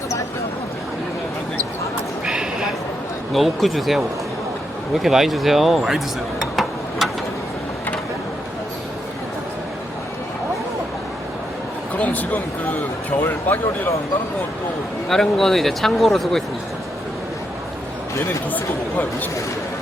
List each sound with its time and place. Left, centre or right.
2.2 s a sound: centre
3.3 s speech: centre
6.4 s a sound: centre
11.9 s speech: left
13.2 s speech: left
15.1 s speech: centre
18.5 s speech: left